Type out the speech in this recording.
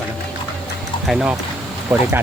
ภายนอกบริการ